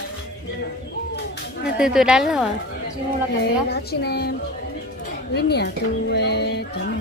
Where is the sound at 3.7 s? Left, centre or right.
Left.